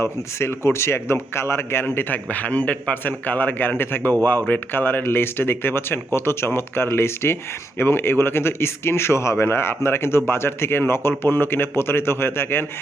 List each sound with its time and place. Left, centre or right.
0.0 s speech: left
1.8 s speech: left